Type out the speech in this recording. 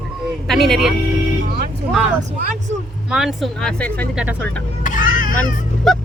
தண்ணி நிறைய. மான்சூன். ஆ சரி, சஞ்சு கரெக்டாக சொல்லிட்டான். மான்சூன்.